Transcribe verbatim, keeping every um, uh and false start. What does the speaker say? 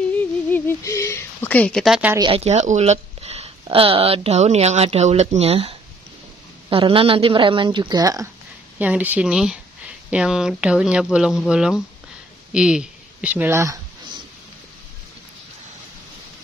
Oke, kita cari aja ulet, uh, daun yang ada uletnya. Karena nanti meremen juga yang di sini, yang daunnya bolong-bolong. Ih, bismillah.